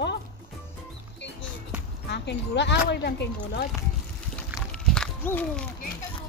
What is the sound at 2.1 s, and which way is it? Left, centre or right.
Speech, left.